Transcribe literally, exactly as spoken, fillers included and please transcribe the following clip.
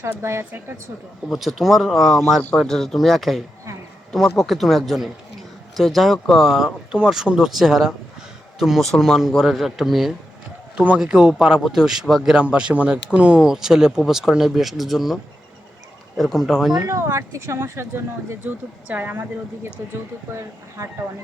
সৎ ভাই আছে একটা ছোট। বলছে তোমার আহ, মায়ের পেটে তুমি একাই? হ্যাঁ। তোমার পক্ষে তুমি একজনই। তো যাই হোক, আহ, তোমার সুন্দর চেহারা, তুমি মুসলমান ঘরের একটা মেয়ে, তোমাকে কেউ পাড়া প্রতিবেশী বা গ্রামবাসী মানে কোনো ছেলে প্রপোজ করে নাই বিয়ের সাথে জন্য, এরকমটা হয়নি? হলো আর্থিক সমস্যার জন্য যে যৌতুক চায়, আমাদের ওদিকে তো যৌতুকের হারটা অনেক।